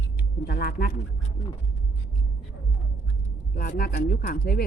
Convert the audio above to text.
เป็นตลาดนัด ตลาดนัดอันอยู่ข้างเซเว่น